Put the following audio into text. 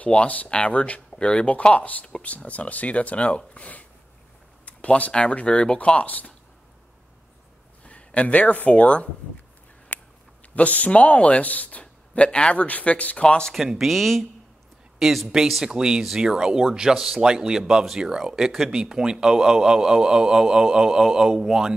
Plus average variable cost. Whoops, that's not a C, that's an O. Plus average variable cost. And therefore, the smallest that average fixed cost can be is basically zero or just slightly above zero. It could be 0.00000000001.